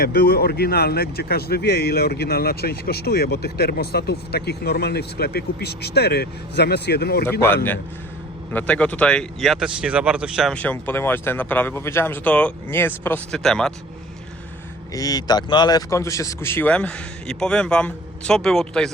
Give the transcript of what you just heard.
Były oryginalne, gdzie każdy wie, ile oryginalna część kosztuje, bo tych termostatów takich normalnych w sklepie kupisz 4 zamiast jeden oryginalny. Dokładnie. Dlatego tutaj ja też nie za bardzo chciałem się podejmować tej naprawy, bo wiedziałem, że to nie jest prosty temat. I tak, no ale w końcu się skusiłem i powiem Wam, co było tutaj.